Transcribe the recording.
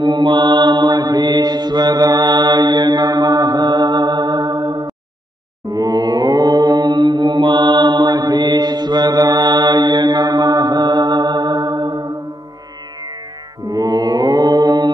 उमामहेश्वराय नमः। ॐ उमामहेश्वराय नमः। ॐ।